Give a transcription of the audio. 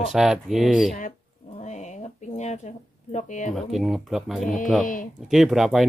Set iki. Set. Ngepingnya udah blok ya. Makin ngeblok, makin ngeblok. Iki berapa ini?